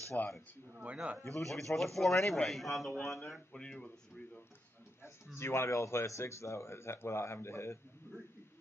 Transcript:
Slot it. Why not? You lose if he throws a 4 anyway. On the one there? What do you do with a 3 though? Do you want to be able to play a 6 without having to hit?